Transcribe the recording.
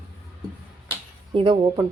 இதை ஓப்பன்.